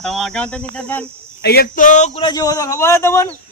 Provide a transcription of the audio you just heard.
એક તો કુના જેવો હતો ખબર હે તમને?